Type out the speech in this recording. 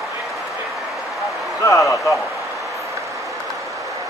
Da, tamo.